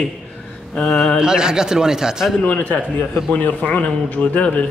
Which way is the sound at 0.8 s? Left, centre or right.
Centre.